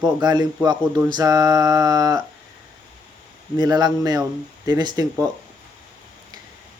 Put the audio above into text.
Po, galing po ako doon sa nilalang na yon, tinesting po.